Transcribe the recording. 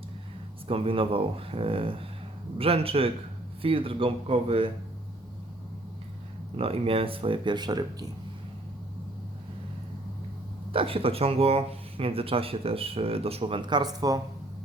Skombinował brzęczyk, filtr gąbkowy. No i miałem swoje pierwsze rybki. Tak się to ciągło. W międzyczasie też doszło wędkarstwo.